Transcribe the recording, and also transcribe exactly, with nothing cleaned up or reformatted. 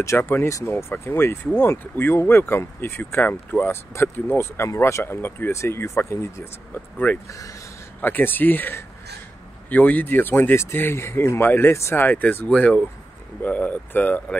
Japanese, no fucking way. If you want, you're welcome if you come to us. But you know, I'm Russia, I'm not U S A, you fucking idiots. But great. I can see your idiots when they stay in my left side as well. But uh, like.